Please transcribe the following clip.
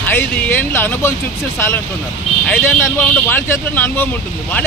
5 ఏండ్ల అనుభవం చూపిస్తే చాలంటున్నారు. 5 ఏళ్ళ అనుభవం అంటే వాళ్ళ చేతిలో అనుభవం ఉంటుంది, వాళ్ళే.